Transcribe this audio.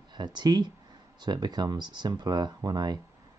t, so it becomes simpler when I